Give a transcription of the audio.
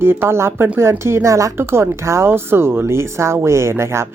ดีต้อนรับเพื่อนๆที่น่ารักทุกคนเข้าสู่ลิซ่าเวนะครับ